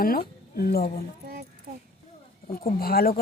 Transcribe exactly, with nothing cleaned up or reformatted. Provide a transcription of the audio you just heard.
লবণ। এখন খুব ভালো করে।